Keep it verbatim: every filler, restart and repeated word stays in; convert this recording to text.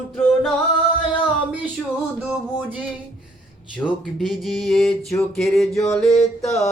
যন্ত্রণায় আমি শুধু বুঝি, চোখ ভিজিয়ে চোখের জলে।